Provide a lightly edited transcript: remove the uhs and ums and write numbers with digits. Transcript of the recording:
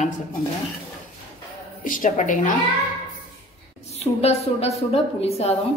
Transfer பண்ணுறேன். இஷ்டப்பட்டீங்கன்னா சுட சுட சுட புளி சாதம்.